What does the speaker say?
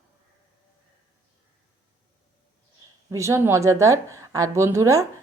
ভীষণ মজাদার। আর বন্ধুরা,